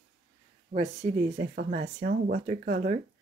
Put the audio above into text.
Voici les informations. Watercolor.